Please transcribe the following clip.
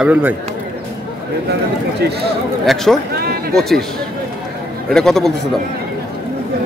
আবিরুল ভাই 125। এটা কত বলতেছে দাম?